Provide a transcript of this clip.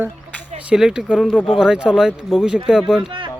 Select करून रोपं भरायचं चालू आहेत. बघू शकतो आपण.